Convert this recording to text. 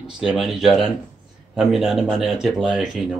سلێمانی جاران ئەم وێنانەمانەیە تێ بڵاوەکەینەوە.